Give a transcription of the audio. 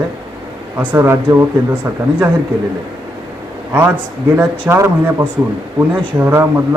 असं राज्य व केंद्र सरकारने जाहीर केलेलं आहे. आज गेल्या 4 महिन्यापासून पुणे शहरामधला.